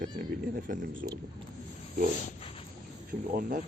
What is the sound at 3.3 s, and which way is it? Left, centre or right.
Speech, right.